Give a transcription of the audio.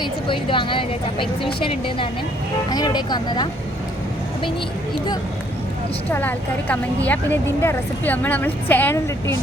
ബീച്ചിൽ പോയി ഇത് വാങ്ങാൻ വിചാരിച്ചു. അപ്പോൾ എക്സിബിഷൻ ഉണ്ട് എന്ന് തന്നെ അങ്ങനെ ഇവിടേക്ക് വന്നതാണ്. അപ്പോൾ ഇനി ഇത് ഇഷ്ടമുള്ള ആൾക്കാർ കമൻറ്റ് ചെയ്യുക. പിന്നെ ഇതിന്റെ റെസിപ്പി നമ്മൾ ചാനലിട്ടിട്ടുണ്ട്.